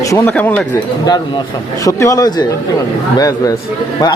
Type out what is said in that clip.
সুমনদা, কেমন লাগছে? দারুণ, অসাম। সত্যি ভালো হয়েছে? ব্যাস ব্যাস। মানে।